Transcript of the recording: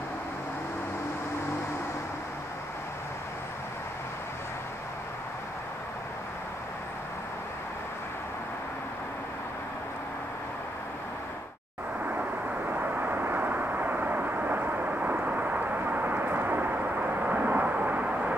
(no speech)